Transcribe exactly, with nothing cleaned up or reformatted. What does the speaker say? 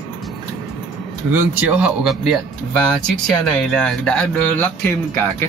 Gương chiếu hậu gập điện. Và chiếc xe này là đã lắp thêm cả cái